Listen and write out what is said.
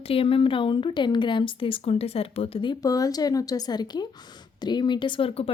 3 mm round 10 grams తీసుకుంటే సరిపోతుంది. Pearl chain వచ్చేసరికి 3 మీటర్స్ వరకు.